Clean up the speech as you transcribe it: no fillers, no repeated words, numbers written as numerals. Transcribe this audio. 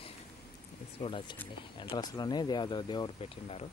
చూడొచ్చండి, ఎంట్రన్స్లోనే దేవుడు పెట్టినారు.